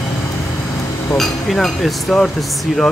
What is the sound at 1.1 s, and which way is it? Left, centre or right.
Speech, centre.